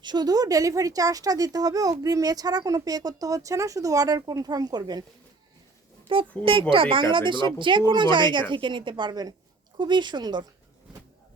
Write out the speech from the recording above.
শুধু ডেলিভারি চার্জটা দিতে হবে, অগ্রিম এছাড়া কোনো পে করতে হচ্ছে না, শুধু অর্ডার কনফার্ম করবেন। প্রত্যেকটা বাংলাদেশের যে কোনো জায়গা থেকে নিতে পারবেন, খুবই সুন্দর।